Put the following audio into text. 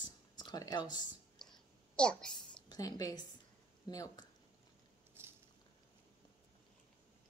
It's called Else. Else. Plant-based milk.